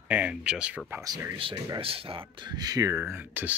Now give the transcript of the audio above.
And just for posterity's sake, I stopped here to